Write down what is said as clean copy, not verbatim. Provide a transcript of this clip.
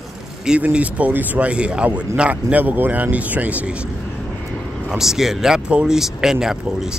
Even these police right here, I would not never go down these train stations. I'm scared of that police and that police.